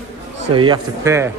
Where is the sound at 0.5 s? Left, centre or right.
Centre.